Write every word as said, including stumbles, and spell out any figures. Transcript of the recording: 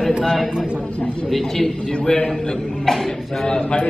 Night, they change, they wear uh, pirate.